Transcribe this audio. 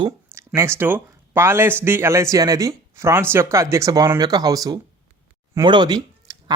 Next Palais de LIC అనేది France యొక్క అధ్యక్ష భవనం యొక్క హౌసు. మూడవది.